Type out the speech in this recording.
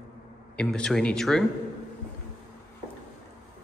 In between each room.